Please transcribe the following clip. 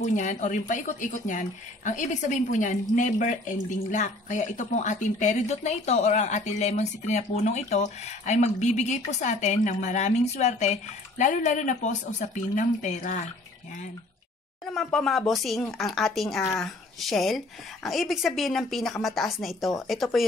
Po niyan or yung paikot-ikot niyan, ang ibig sabihin po niyan, never ending luck. Kaya ito pong ating peridot na ito or ang ating lemon citrine na punong ito ay magbibigay po sa atin ng maraming swerte, lalo-lalo na po sa usapin ng pera. Yan. Ito naman po mga bossing ang ating shell. Ang ibig sabihin ng pinakamataas na ito, ito po yung